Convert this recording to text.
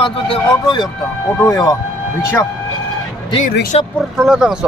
ང་ཚོ་དེ་ཨོ་ཊོ་ཡོད་ད། ཨོ་ཊོ་ཡོད། རིག་ཤ། དེ་རིག་ཤ་པུར་འཕྲོ་བརླག་བཏང་སོང་།